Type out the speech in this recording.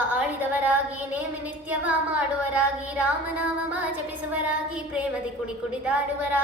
ಆಳಿದವರಾಗಿ, ನೇಮ ನಿತ್ಯವ ಮಾಡುವರಾಗಿ, ರಾಮನಾಮವ ಜಪಿಸುವರಾಗಿ, ಪ್ರೇಮದಿ ಕುಣಿ ಕುಣಿದಾಡುವರಾಗಿ.